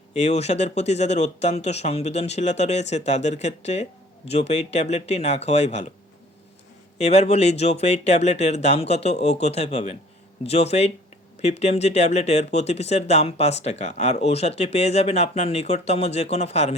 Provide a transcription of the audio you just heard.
এই ঔষধের প্রতি যাদের অত্যন্ত সংবেদনশীলতা রয়েছে তাদের ক্ষেত্রে জোপেইট ট্যাবলেটটি না খাওয়াই ভালো। এবার বলি জোপেইট ট্যাবলেটের দাম কত ও কোথায় পাবেন। জোপেইট 50 mg ট্যাবলেটের প্রতি পিসের দাম 5 টাকা, আর ঔষধটি পেয়ে যাবেন আপনার নিকটতম যে কোনো ফার্মেসি।